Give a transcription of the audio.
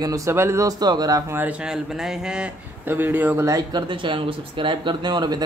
लेकिन उससे पहले दोस्तों, अगर आप हमारे चैनल पर नए हैं तो वीडियो को लाइक कर दें, चैनल को सब्सक्राइब कर दें और अभी तक।